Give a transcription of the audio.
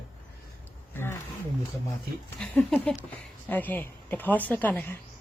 ค่ะ ไม่มีสมาธิ โอเค เดี๋ยว pause ไว้ก่อนนะคะ